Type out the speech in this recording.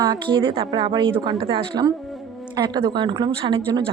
খেয়ে দিয়ে তারপরে আবার এই দোকানটাতে আসলাম। আর একটা দোকানে ঢুকলাম শানের জন্য।